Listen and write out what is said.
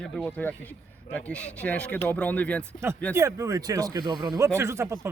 Nie było to jakieś ciężkie do obrony, więc Nie były ciężkie do obrony. Chłop się rzuca pod